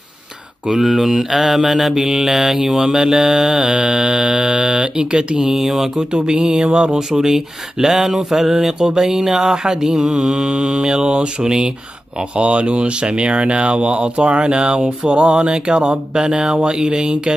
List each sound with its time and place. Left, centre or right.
0.7 s speech: centre
2.2 s mantra: centre; by 5.0 s right
5.6 s speech: centre
6.1 s speech: right
6.4 s speech: centre
9.8 s speech: centre
11.4 s speech: right
12.4 s speech: right
15.0 s mantra: right
15.3 s speech: right